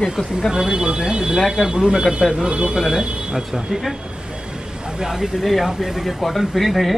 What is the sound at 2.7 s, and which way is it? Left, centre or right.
Speech, centre.